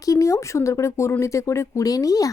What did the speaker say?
কি নিয়ম, সুন্দর করে কুড়ুনিতে করে কুড়ে নিয়ে।